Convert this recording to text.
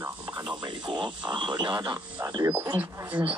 我们看到美国啊和加拿大啊这些。